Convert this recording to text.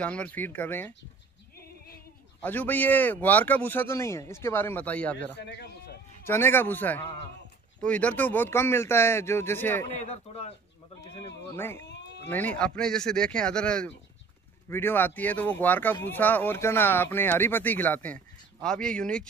जानवर फीड कर रहे हैं। अजू भाई, ये ग्वार का भूसा तो नहीं है, इसके बारे में बताइए आप जरा। चने का भूसा है। चने का भूसा है। हाँ। तो इधर तो बहुत कम मिलता है, जो जैसे अपने इधर थोड़ा मतलब किसी ने नहीं, अपने जैसे देखें अदर वीडियो आती है तो वो ग्वार का भूसा और चना अपने हरी पत्ती खिलाते हैं। आप ये यूनिक।